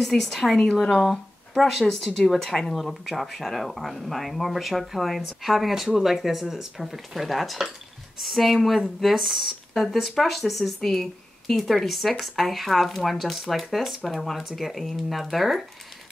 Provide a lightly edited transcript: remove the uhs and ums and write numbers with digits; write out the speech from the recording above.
Use these tiny little brushes to do a tiny little drop shadow on my more mature clients. Having a tool like this is perfect for that. Same with this brush. This is the E36. I have one just like this, but I wanted to get another.